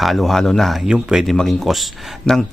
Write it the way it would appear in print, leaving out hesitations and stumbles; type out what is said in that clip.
Halo-halo na yung pwede maging cause ng